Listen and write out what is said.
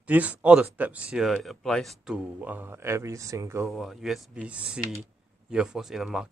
All the steps here applies to every single USB-C earphones in the market.